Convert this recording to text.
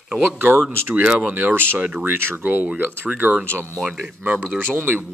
Now, what gardens do we have on the other side to reach our goal? We got 3 gardens on Monday. Remember, there's only